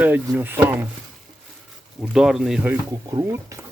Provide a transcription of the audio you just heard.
Середньо сам ударний гайкокрут.